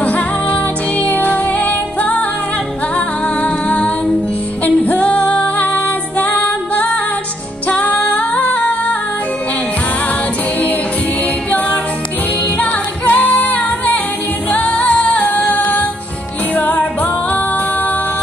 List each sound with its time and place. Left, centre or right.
0.0 s music: left
3.4 s music: left
12.5 s music: left